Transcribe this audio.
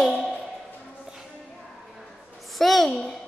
Sing.